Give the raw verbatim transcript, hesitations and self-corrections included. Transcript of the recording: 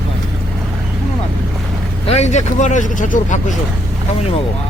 손은 안 돼. 그냥 이제 그만하시고 저쪽으로 바꾸셔. 사모님하고.